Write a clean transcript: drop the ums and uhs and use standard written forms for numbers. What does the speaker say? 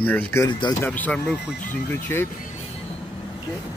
Mirror is good. It does have a sunroof, which is in good shape. Okay.